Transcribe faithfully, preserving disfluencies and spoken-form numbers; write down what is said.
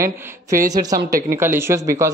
Faced some technical issues because.